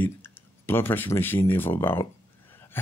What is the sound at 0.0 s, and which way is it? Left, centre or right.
Speech, centre.